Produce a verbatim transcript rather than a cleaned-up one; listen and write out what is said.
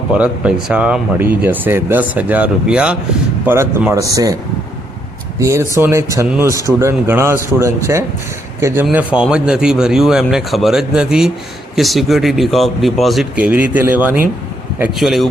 પરત પૈસા મળી જશે, દસ હજાર રૂપિયા પરત મળશે. તેરસો ને છન્નું સ્ટુડન્ટ, ઘણા સ્ટુડન્ટ છે કે જેમને ફોર્મ જ નથી ભર્યું, એમને ખબર જ નથી કે સિક્યુરિટી ડિપોઝિટ કેવી રીતે લેવાની. એકચ્યુઅલ એવું.